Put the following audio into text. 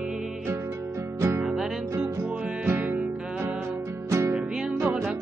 Nadar en tu cuenca, perdiendo la